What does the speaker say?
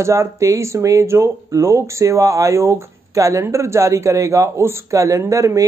2023 में जो लोक सेवा आयोग कैलेंडर जारी करेगा उस कैलेंडर में।